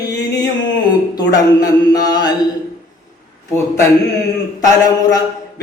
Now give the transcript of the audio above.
ഇനിയും തുടർന്നെന്നാൽ പുത്തൻ തലമുറ.